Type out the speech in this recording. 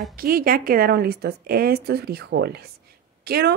Aquí ya quedaron listos estos frijoles. Quiero